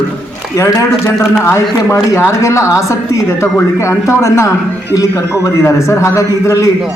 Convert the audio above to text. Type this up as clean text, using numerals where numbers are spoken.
ಎರಡೆರಡು ಜನರನ್ನ ಆಯ್ಕೆ ಮಾಡಿ ಯಾರಿಗೆಲ್ಲ ಆಸಕ್ತಿ ಇದೆ ತಗೊಳ್ಳಿಕ್ಕೆ ಅಂಥವರನ್ನ ಇಲ್ಲಿ ಕರ್ಕೊಬಂದಿದ್ದಾರೆ ಸರ್. ಹಾಗಾಗಿ ಇದರಲ್ಲಿ.